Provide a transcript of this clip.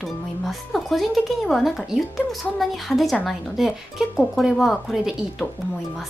と思います。ただ個人的にはなんか言ってもそんなに派手じゃないので、結構これはこれでいいと思います。